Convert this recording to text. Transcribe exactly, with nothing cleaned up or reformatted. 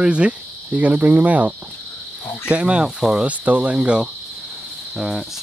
Where is he? Are you going to bring him out? Oh, Get him out for us. Don't let him go. Alright.